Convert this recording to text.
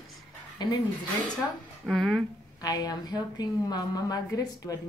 My name is Rachel. I am helping Mama Margaret to.